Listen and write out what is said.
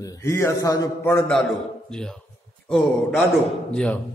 هي اسان جو پڙ ڏاڏو. جي ها. او ڏاڏو. جي ها.